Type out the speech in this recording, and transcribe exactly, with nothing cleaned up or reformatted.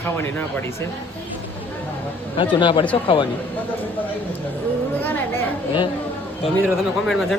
ખાવાની ના પાડી છે. સાચું ના પાડી છો ખાવાની? હે, તો મિત્રો, તમે કોમેન્ટમાં.